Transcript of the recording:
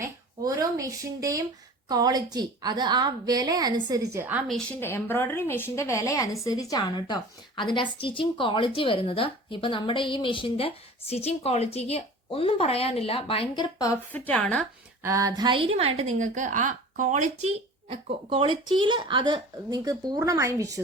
ഓരോ മെഷീന്റെയും ക്വാളിറ്റി അത് ആ വില അനുസരിച്ച്, ആ മെഷീന്റെ എംബ്രോയ്ഡറി മെഷീന്റെ വില അനുസരിച്ചാണ് കേട്ടോ അതിന്റെ ആ സ്റ്റിച്ചിങ് ക്വാളിറ്റി വരുന്നത്. ഇപ്പൊ നമ്മുടെ ഈ മെഷീന്റെ സ്റ്റിച്ചിങ് ക്വാളിറ്റിക്ക് ഒന്നും പറയാനില്ല, ഭയങ്കര പെർഫെക്റ്റ് ആണ്. ധൈര്യമായിട്ട് നിങ്ങൾക്ക് ആ ക്വാളിറ്റിയിൽ അത് നിങ്ങൾക്ക് പൂർണ്ണമായും വിശ്വസിക്കാം.